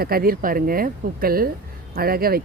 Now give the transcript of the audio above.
கதிர் பாருங்கள், பூக்கள் அழகாக.